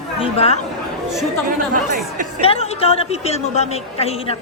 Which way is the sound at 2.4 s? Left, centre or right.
Centre.